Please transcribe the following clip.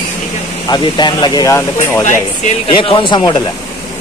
अभी टाइम लगेगा लेकिन हो जाएगा। ये कौन सा मॉडल है?